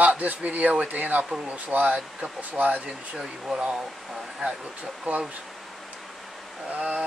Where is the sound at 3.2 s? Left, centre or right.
Right.